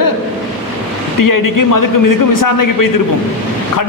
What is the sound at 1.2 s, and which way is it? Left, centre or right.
A man's voice, left.